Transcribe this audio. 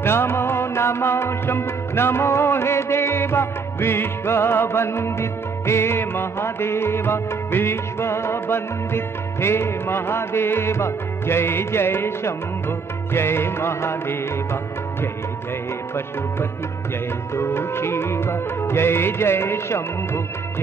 नमो नमो शंभु नमो हे देवा, विश्ववंदित हे महादेवा, विश्ववंदित हे महादेवा। जय जय शंभु जय महादेवा, जय जय पशुपति जय तो शिवा, जय जय शंभु।